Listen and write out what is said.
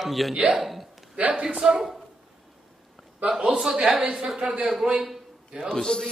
Я Yeah, they have fixed. But also they have age factor, they are growing. То есть.